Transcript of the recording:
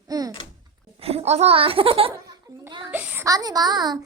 응. 어서 와. 안녕. 아니, 나.